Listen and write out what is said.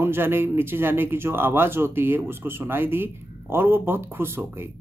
जाने, नीचे जाने की जो आवाज़ होती है, उसको सुनाई दी और वो बहुत खुश हो गई।